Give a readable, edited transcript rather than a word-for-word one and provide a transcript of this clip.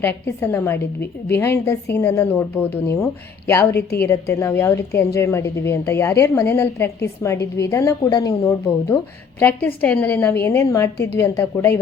ಪ್ರಾಕ್ಟೀಸನ್ನು ಮಾಡಿದ್ವಿ. Behind the ಸೀನನ್ನು ನೋಡ್ಬೋದು ನೀವು, ಯಾವ ರೀತಿ ಇರುತ್ತೆ, ನಾವು ಯಾವ ರೀತಿ ಎಂಜಾಯ್ ಮಾಡಿದ್ವಿ ಅಂತ. ಯಾರ್ಯಾರು ಮನೆಯಲ್ಲಿ ಪ್ರಾಕ್ಟೀಸ್ ಮಾಡಿದ್ವಿ, ಇದನ್ನು ಕೂಡ ನೀವು ನೋಡ್ಬೋದು. ಪ್ರಾಕ್ಟೀಸ್ ಟೈಮ್ನಲ್ಲಿ ನಾವು ಏನೇನು ಮಾಡ್ತಿದ್ವಿ ಅಂತ ಕೂಡ.